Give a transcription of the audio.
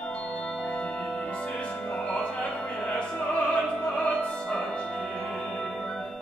Peace is not acquiescent, but searching.